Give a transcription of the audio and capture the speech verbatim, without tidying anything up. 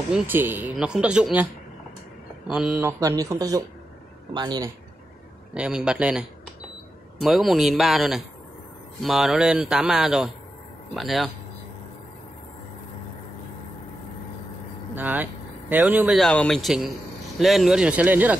Cũng chỉ nó không tác dụng nha, nó, nó gần như không tác dụng. Các bạn nhìn này, đây mình bật lên này, mới có một nghìn ba trăm thôi này, mà nó lên tám A rồi, các bạn thấy không? Đấy, nếu như bây giờ mà mình chỉnh lên nữa thì nó sẽ lên rất là